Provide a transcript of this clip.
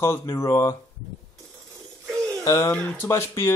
Coldmirror. Zum Beispiel